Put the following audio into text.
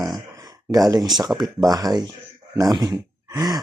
Galing sa kapitbahay namin.